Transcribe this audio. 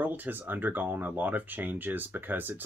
World has undergone a lot of changes because it's